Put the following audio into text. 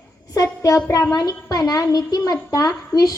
सत्य, प्रामाणिकपणा, नीतिमत्ता.